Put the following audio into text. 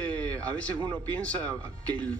A veces uno piensa que